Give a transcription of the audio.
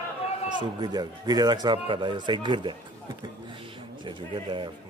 Știu Gâdea, Gâdea dacă s-a apucat, dar ăsta e Gârdea. Sergiu Gârdea.